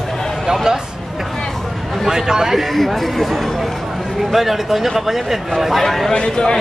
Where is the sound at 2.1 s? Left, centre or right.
Centre.